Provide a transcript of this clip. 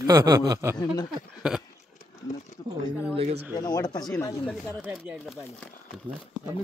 लगेच. त्यांना वाढताच येणार. करा साहेब, पाणी.